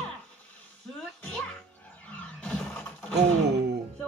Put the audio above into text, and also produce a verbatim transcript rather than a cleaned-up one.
Oh.